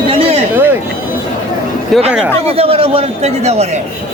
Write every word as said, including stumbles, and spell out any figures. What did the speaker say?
কি কাকা? দিতে পারে, দিতে পারে।